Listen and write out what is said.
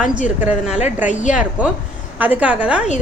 காஞ்சி இருக்கிறதுனால ட்ரையாக இருக்கும். அதுக்காக தான்.